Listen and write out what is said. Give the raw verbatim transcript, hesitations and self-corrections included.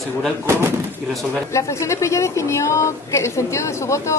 Asegurar el quórum y resolver. ¿La fracción de P R I ya definió que el sentido de su voto?